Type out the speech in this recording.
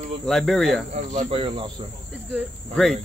Liberia. How's Liberian lobster? It's good. Great.